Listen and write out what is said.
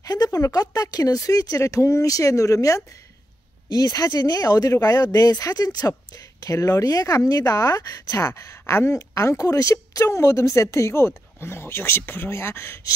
핸드폰을 껐다 키는 스위치를 동시에 누르면 이 사진이 어디로 가요? 내 사진첩 갤러리에 갑니다. 자, 앙코르 10종 모듬 세트 이거 어머 60%야.